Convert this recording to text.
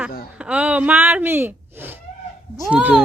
ও মা আর্মি।